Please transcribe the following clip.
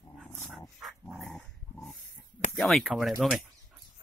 جماں ہی کملے دوویں۔